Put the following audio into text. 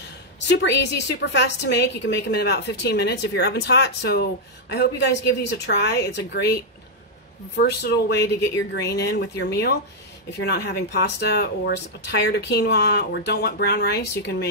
Super easy, super fast to make. You can make them in about 15 minutes if your oven's hot. So I hope you guys give these a try. It's a great, versatile way to get your grain in with your meal. If you're not having pasta or tired of quinoa or don't want brown rice, you can make